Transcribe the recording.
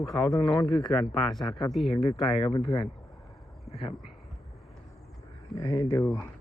ภูเขาทางโน้นคือเขื่อนป่าสักครับที่เห็นไกลๆครับเพื่อนๆนะครับ เดี๋ยวให้ดู